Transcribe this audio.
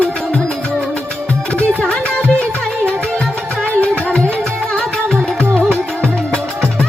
দামান গো। বিছানা বিছাইয়া দিলাম চাইল ধানের মেলা দামান গো, দামান গো।